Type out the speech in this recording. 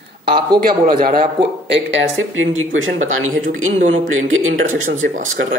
आपको क्या बोला जा रहा है, आपको एक ऐसे प्लेन की इक्वेशन बतानी है जो कि इन दोनों प्लेन के इंटरसेक्शन से पास कर रहा है।